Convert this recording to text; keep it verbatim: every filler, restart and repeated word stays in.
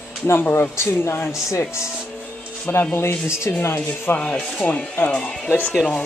Number of two ninety-six, but I believe it's two ninety-five point oh. Let's get on.